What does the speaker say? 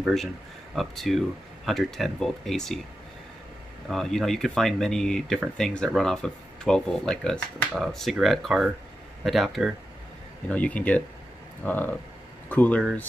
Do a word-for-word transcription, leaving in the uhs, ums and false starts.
Conversion up to one hundred ten volt A C. Uh, you know, you could find many different things that run off of twelve volt, like a, a cigarette car adapter. You know, you can get, uh, coolers.